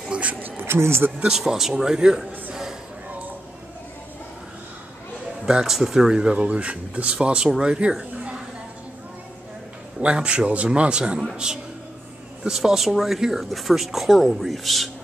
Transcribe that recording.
Evolution, which means that this fossil right here backs the theory of evolution. This fossil right here, lampshells and moss animals. This fossil right here, the first coral reefs.